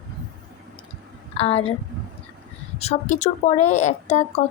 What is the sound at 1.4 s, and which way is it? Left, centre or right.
Speech, left.